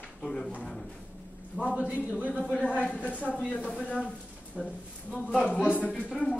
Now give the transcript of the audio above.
То я не. Вам потрібно, ви наполягаєте так само, як апелянт номер Так, власне, підтримую.